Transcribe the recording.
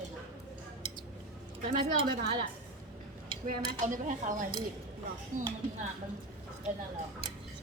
ไปไหมพี่เอาไปพาแหละ แวะไหม เอานี่ไปให้เขาไงพี่ หรอ มันเป็นนั่นแล้ว